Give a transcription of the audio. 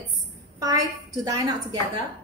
It's 5 to dine out together.